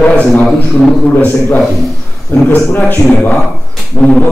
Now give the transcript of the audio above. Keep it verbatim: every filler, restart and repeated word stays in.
Atunci când lucrurile se clatină. Pentru că spunea cineva, domnul